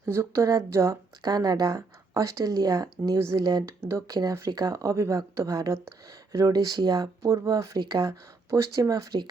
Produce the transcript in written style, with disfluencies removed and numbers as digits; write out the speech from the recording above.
যুক্তরাজ্য, Canada, Australia, New Zealand, দক্ষিণ Africa, অবিভক্ত ভারত, রোডেশিয়া, পূর্ব আফ্রিকা, পশ্চিম আফ্রিকা।